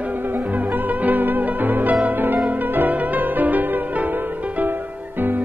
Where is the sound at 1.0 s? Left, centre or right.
Right.